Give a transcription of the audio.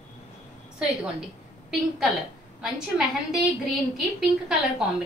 So ఇదిగోండి pink colour, మంచి mehndi green కి pink colour combination.